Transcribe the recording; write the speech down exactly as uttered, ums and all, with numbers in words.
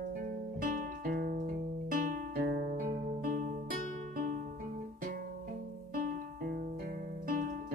(no speech)